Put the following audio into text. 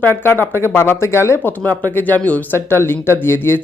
Pan card আপনাকে বানাতে গেলে প্রথমে আপনাকে যে আমি ওয়েবসাইটটার লিঙ্কটা দিয়ে দিয়েছি।